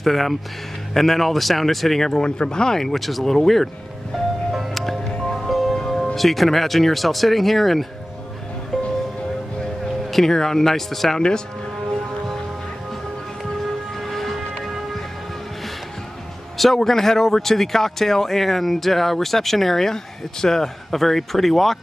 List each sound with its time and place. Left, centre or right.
0.0 s speech: centre
4.7 s music: centre
6.1 s speech: centre
8.7 s music: centre
10.1 s speech: centre
11.1 s speech: centre
14.0 s siren: centre
16.5 s speech: centre